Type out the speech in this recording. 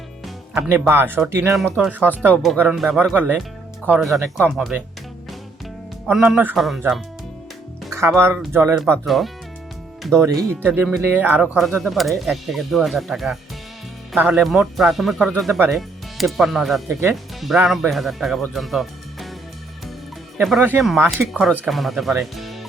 আপনি বাঁশ ও টিনের মতো সস্তা উপকরণ ব্যবহার করলে খরচ অনেক কম হবে। অন্যান্য সরঞ্জাম, খাবার জলের পাত্র, দড়ি ইত্যাদি মিলিয়ে আরও খরচ হতে পারে 1 থেকে 2 হাজার টাকা। তাহলে মোট প্রাথমিক খরচ হতে পারে 53,000 থেকে 92,000 টাকা পর্যন্ত। এরপর আসি মাসিক খরচ কেমন হতে পারে।